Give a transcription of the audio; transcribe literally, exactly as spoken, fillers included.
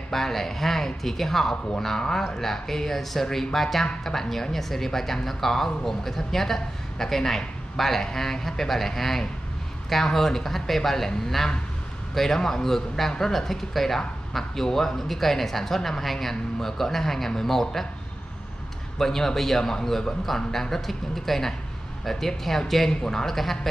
ba không hai thì cái họ của nó là cái series ba trăm, các bạn nhớ nha, series ba trăm nó có gồm cái thấp nhất á, là cây này ba không hai, hát pê ba không hai, cao hơn thì có hát pê ba không năm. Cây đó mọi người cũng đang rất là thích cái cây đó, mặc dù á, những cái cây này sản xuất năm hai nghìn, cỡ năm hai nghìn mười một đó, vậy nhưng mà bây giờ mọi người vẫn còn đang rất thích những cái cây này. Và tiếp theo trên của nó là cái hát pê.